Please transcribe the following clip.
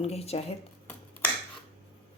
घ्यायचे आहेत.